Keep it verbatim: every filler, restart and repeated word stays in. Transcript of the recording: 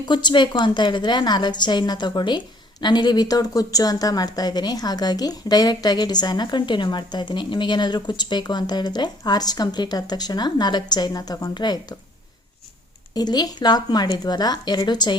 ಕುಚ್ಚಬೇಕು ಅಂತ ಹೇಳಿದ್ರೆ ನಾಲ್ಕು ಚೈನ್ನ ತಗೊಳ್ಳಿ. ನಾನಿಲ್ಲಿ ವಿತೌಟ್ ಕುಚ್ಚು ಅಂತ ಮಾಡ್ತಾ ಇದ್ದೀನಿ, ಹಾಗಾಗಿ ಡೈರೆಕ್ಟಾಗಿ ಡಿಸೈನ್ನ ಕಂಟಿನ್ಯೂ ಮಾಡ್ತಾ ಇದ್ದೀನಿ. ನಿಮಗೇನಾದರೂ ಕುಚ್ಚಬೇಕು ಅಂತ ಹೇಳಿದ್ರೆ ಆರ್ಚ್ ಕಂಪ್ಲೀಟ್ ಆದ ತಕ್ಷಣ ನಾಲ್ಕು ಚೈನ್ನ ತಗೊಂಡ್ರೆ ಆಯಿತು. ಇಲ್ಲಿ ಲಾಕ್ ಮಾಡಿದ್ವಲ್ಲ ಎರಡು ಚೈನ್.